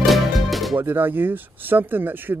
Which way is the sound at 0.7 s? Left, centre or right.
Right.